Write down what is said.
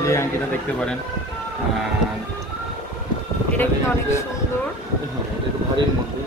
এই আংটিটা দেখতে পারেন। এটা কিন্তু অনেক সুন্দর। হ্যাঁ, এটা একটু ভারীর মধ্যে।